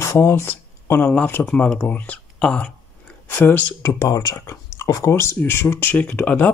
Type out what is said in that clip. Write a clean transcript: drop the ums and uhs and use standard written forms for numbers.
Fault on a laptop motherboard are: first, the power jack. Of course, you should check the adapter.